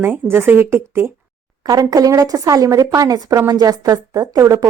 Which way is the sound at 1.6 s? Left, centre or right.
Right.